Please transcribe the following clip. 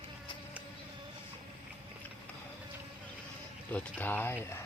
ตัวสุดท้าย